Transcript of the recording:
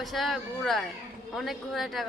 পয়সা ঘুরায়, অনেক ঘুরায় টাকা।